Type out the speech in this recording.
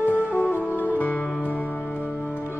(no speech)